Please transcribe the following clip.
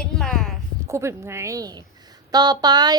มา ครูปิ่มไง ต่อไป